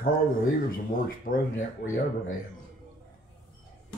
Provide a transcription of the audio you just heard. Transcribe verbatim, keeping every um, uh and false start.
Carter, he was the worst president we ever had.